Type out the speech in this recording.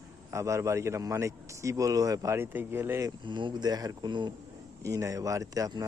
আবার বাড়ি গেলাম। মানে কি বলবো ভাই, বাড়িতে গেলে মুখ দেখার কোনো ই নাই বাড়িতে আপনার।